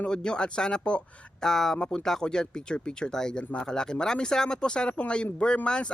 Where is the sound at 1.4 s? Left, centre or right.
Centre.